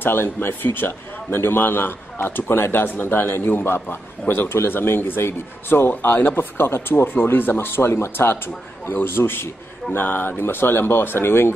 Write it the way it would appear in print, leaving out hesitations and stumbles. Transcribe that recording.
Talent My Future, na ndio maana tuko naye Dazlah ndani ya nyumba hapa kuweza kutueleza mengi zaidi. So inapofika wakati huo tunauliza maswali matatu ya uzushi, na ni maswali ambayo wasanii wengi.